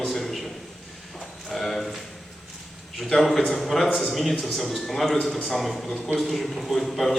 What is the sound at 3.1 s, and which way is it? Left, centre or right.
A man's voice, centre.